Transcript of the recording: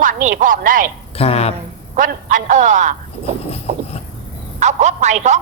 วดนี้พร้อมได้ ครับ คนอันเอากบไห่สอง